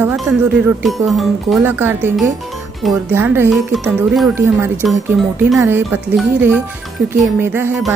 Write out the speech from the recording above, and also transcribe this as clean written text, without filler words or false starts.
तवा तंदूरी रोटी को हम गोल आकार देंगे और ध्यान रहे कि तंदूरी रोटी हमारी जो है कि मोटी ना रहे, पतली ही रहे, क्योंकि ये मैदा है।